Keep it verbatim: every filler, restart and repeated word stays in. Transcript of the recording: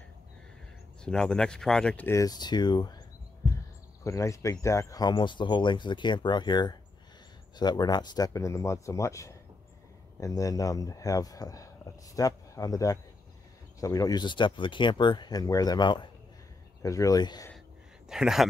So now the next project is to put a nice big deck almost the whole length of the camper out here so that we're not stepping in the mud so much. And then um, have a step on the deck so we don't use the step of the camper and wear them out, because really they're not.